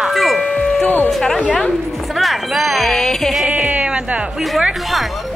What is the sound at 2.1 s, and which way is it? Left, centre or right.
Speech, centre.